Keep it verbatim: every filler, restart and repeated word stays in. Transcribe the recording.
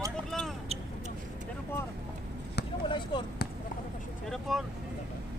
Four lang. Zero four. Sino wala score? Zero four.